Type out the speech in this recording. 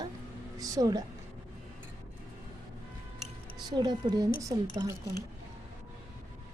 Soda ಪುಡಿಯನ್ನು ಸ್ವಲ್ಪ ಹಾಕೋಣ.